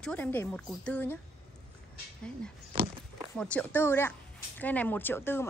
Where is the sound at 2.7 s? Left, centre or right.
Right.